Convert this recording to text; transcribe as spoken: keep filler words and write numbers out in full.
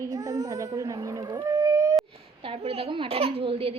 কিন্তু আমি ভাজা করে নামিয়ে নেবো। তারপরে দেখো মাটনের ঝোল দিয়ে।